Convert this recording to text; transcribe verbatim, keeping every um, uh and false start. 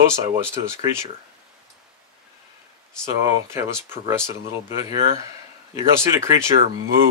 Close I was to this creature. So, okay, let's progress it a little bit here. You're gonna see the creature move.